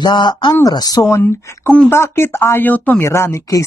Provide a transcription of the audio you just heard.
Ang rason kung bakit ayaw tumira ni